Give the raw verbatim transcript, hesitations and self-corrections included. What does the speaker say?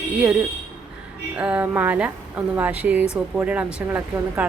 ഈ ഒരു മാല ഒന്ന് വാഷ് ചെയ്യുക. ഈ സോപ്പ് പൊടിയുടെ അംശങ്ങളൊക്കെ ഒന്ന്.